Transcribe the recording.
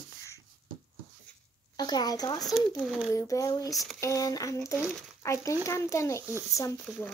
Okay, I got some blueberries, and I think I'm gonna eat some.